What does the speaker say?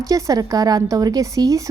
ರಾಜ್ಯ ಸರ್ಕಾರ ಅಂಥವರಿಗೆ ಸಿಹಿ.